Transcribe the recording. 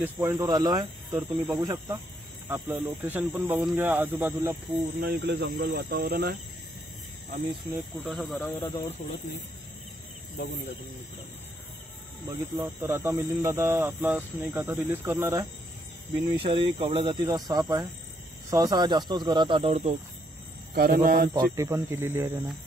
पॉईंटवर आलो आहे. तर तुम्ही बघू शकता, आपलं लोकेशन पण बघून घ्या. आजूबाजूला पूर्ण इकडे जंगल वातावरण आहे. आम्ही स्नेक कुठं असं घराघराजवळ सोडत नाही. बघून घ्या तुम्ही मित्रांनो. बघितलं तर आता मिलिंद दादा आपला स्नेक आता रिलीज करणार आहे. बिनविषारी कवळ्या जातीचा साप आहे. सहसा जास्तच घरात आढळतो, कारण पॉटी पण केलेली आहे त्यांना.